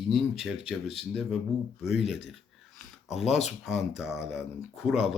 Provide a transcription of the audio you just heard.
Dinin çerçevesinde ve bu böyledir. Allah Subhanahu Teala'nın kuralı.